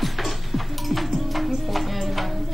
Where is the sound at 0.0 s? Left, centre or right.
Centre.